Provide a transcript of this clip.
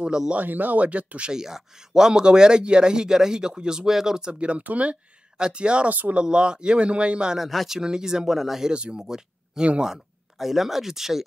Rasulallahi ma wajadtu shay'a. Wa mugabo yaragiye arahiga arahiga kugeza ubwo yagarutse abwira Mtume ati: "Ya Rasulallah, yewe ntumwa y'Imana, nta kintu nigize mbona nahereza uyu mugore nk'inkwano." Ay lam ajid shay'a.